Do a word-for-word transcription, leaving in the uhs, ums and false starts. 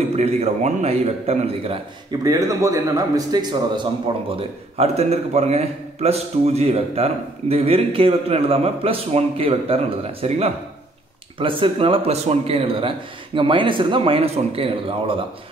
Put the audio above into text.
இப்படி எழுதிக்கிறேன், ஒன் ஐ வெக்டர்னு எழுதிக்கிறேன். இப்படி எழுதும்போது என்னன்னா மிஸ்டேக்ஸ் வராத சம் போடும்போது. அடுத்து என்ன இருக்கு பாருங்க, plus two J vector. இந்த வெறும் கே வெக்டர்னு எழுதாம plus one K வெக்டர்னு எழுதுறேன். சரிங்களா? ப்ளஸ் இருக்கனால ப்ளஸ் ஒன் கேன்னு எழுதுறேன். இங்கே மைனஸ் இருந்தால் மைனஸ் ஒன் கேன்னு எழுதுவேன், அவ்வளோதான்.